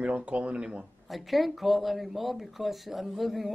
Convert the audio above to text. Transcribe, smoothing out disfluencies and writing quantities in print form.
You don't call in anymore? I can't call anymore because I'm living.